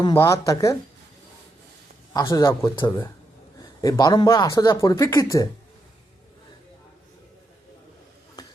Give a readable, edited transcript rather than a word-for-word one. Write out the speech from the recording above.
বারংবার তাকে আসা যাওয়া করতে হবে। এই বারংবার আসা যাওয়ার পরিপ্রেক্ষিতে।